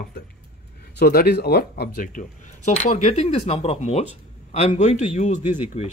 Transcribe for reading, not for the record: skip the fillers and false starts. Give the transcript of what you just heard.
Of that. So that is our objective. So for getting this number of moles, I am going to use this equation.